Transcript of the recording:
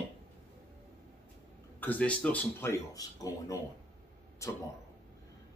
Because there's still some playoffs going on tomorrow.